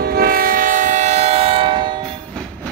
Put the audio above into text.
(no speech)